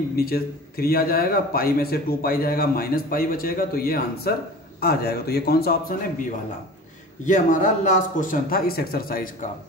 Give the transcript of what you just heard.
नीचे 3 आ जाएगा, पाई में से 2 पाई जाएगा, माइनस पाई बचेगा, तो ये आंसर आ जाएगा। तो ये कौन सा ऑप्शन है, बी वाला। ये हमारा लास्ट क्वेश्चन था इस एक्सरसाइज का।